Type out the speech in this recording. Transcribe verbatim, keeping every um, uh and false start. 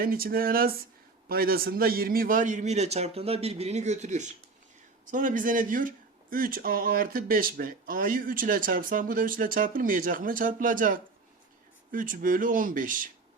İçinde en az paydasında yirmi var. yirmi ile çarptığında birbirini götürür. Sonra bize ne diyor? üç A artı beş B. A'yı üç ile çarpsam bu da üç ile çarpılmayacak mı? Çarpılacak. üç bölü on beş.